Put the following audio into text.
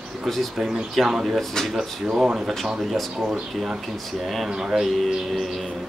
E così sperimentiamo diverse situazioni, facciamo degli ascolti anche insieme, magari.